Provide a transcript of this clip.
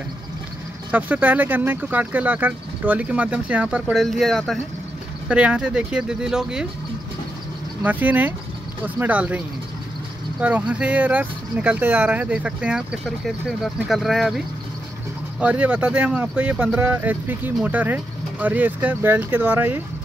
सबसे पहले गन्ने को काट के लाकर ट्रॉली के माध्यम से यहाँ पर कुड़ेल दिया जाता है। फिर यहाँ से देखिए दीदी लोग ये मशीन है उसमें डाल रही हैं और वहाँ से ये रस निकलते जा रहा है। देख सकते हैं आप किस तरीके से रस निकल रहा है अभी। और ये बता दें हम आपको, ये 15 HP की मोटर है और ये इसके बेल्ट के द्वारा ये।